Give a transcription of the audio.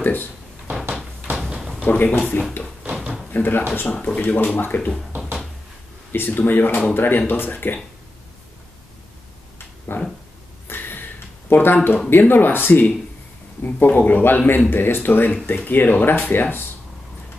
Porque hay conflicto entre las personas, porque yo valgo más que tú. Y si tú me llevas la contraria, entonces ¿qué? ¿Vale? Por tanto, viéndolo así, un poco globalmente, esto del te quiero, gracias,